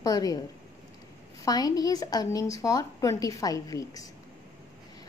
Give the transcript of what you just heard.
Per year. Find his earnings for 25 weeks.